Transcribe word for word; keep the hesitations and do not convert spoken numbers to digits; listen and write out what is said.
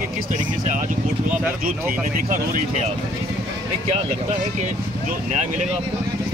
किस तरीके से आज कोर्ट में आप मौजूद थी, मैं देखा रो रही थे आप, नहीं, क्या लगता है कि जो न्याय मिलेगा आपको?